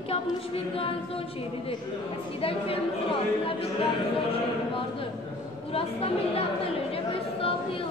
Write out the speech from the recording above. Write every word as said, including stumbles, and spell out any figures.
Yapmış bir garnizon şehridir. Eskiden köyümüzün altında bir garnizon şehri vardı. Burası da milattan önce beş yüz altı yıl.